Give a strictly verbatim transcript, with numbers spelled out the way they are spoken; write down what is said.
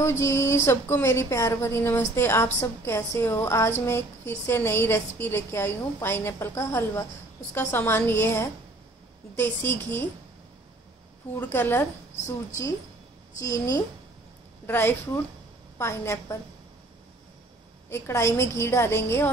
जी सबको मेरी प्यार भरी नमस्ते। आप सब कैसे हो? आज मैं एक फिर से नई रेसिपी लेके आई हूँ, पाइनएप्पल का हलवा। उसका सामान ये है: देसी घी, फूड कलर, सूजी, चीनी, dry fruit, pineapple. एक कढ़ाई में घी डालेंगे और।